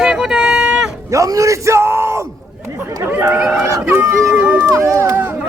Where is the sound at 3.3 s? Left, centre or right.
Centre.